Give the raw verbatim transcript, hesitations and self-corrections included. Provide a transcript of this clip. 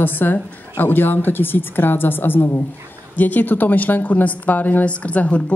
Zase a udělám to tisíckrát zas a znovu. Děti tuto myšlenku dnes stvárnily skrze hudbu.